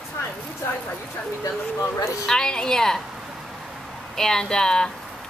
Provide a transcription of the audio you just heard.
Time. What are you talking about? You're trying to be done with them already. Yeah. And.